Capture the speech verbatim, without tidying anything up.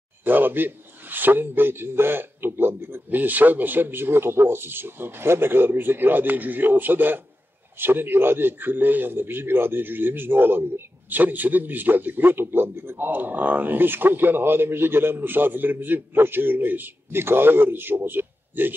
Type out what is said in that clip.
Ya Rabbi, senin beytinde toplandık. Bizi sevmesen bizi buraya toplamazsın. Her ne kadar bizde irade-i cüz'i olsa da senin irade-i külliyen yanında bizim irade-i cüz'imiz ne olabilir? Sen istedin, biz geldik, buraya toplandık. Amin. Biz kulken hanemize gelen misafirlerimizi boş çevirmeyiz. Bir kahve veririz hiç olmazsa. Ya iki.